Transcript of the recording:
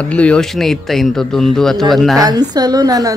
ಮೊದಲು ಯೋಚನೆ ಇತ್ತ ಇಂಥದ್ದೊಂದು ಅಥವಾ ಕನ್ಸಲ್ಲೂ ನಾನು.